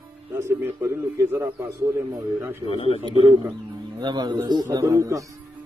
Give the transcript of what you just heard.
داسې محفلونو کې زه راپاڅولی یم او راشه یو څو خبرې وکړه. زبردست. څو خبرې وکړه.